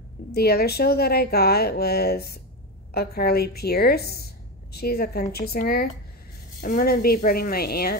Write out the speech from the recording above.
The other show that I got was a Carly Pearce. She's a country singer. I'm going to be bringing my aunt.